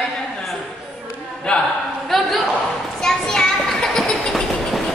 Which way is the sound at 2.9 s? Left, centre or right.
Centre.